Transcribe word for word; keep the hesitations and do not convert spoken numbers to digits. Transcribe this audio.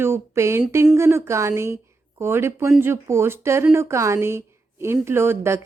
పెయింటింగ్ను కానీ, కోడిపుంజు పోస్టర్ను కానీ ఇంట్లో.